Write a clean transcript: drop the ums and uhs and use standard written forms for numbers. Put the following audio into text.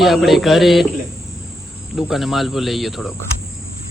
આપણે ઘરે દુકાને માલ ભૂલાઈ ગયો થોડોક.